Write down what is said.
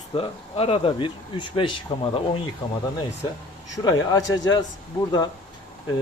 Da arada bir 3-5 yıkamada, 10 yıkamada neyse şurayı açacağız. Burada.